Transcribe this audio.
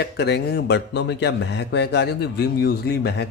Check करेंगे कि बर्तनों में क्या महक वहक आ रही है, क्योंकि विम यूजली महक।